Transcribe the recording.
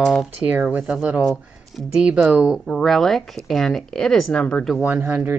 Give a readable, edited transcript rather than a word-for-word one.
Involved here with a little Deebo relic, and it is numbered to 100.